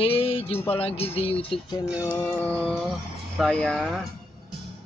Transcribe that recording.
Jumpa lagi di YouTube channel saya.